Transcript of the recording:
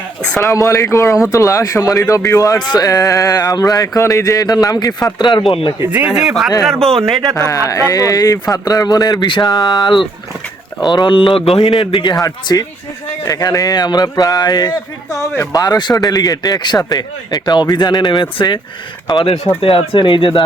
আসসালামু আলাইকুম রহমতুল্লাহ। সম্মানিত ভিউয়ার্স, আমরা এখন এই যে এটার নাম কি ফাতরার বন নাকি? জি জি, ফাতরার বন এটা তো। হ্যাঁ, এই ফাতরার বনের বিশাল অরণ্য গহীনের দিকে হাঁটছি। এখানে আমরা প্রায় 1200 ডেলিগেট একসাথে একটা অভিযানে নেমেছে। আমাদের সাথে আছেন এই যে।